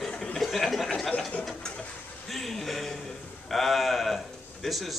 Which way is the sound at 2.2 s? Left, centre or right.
Centre.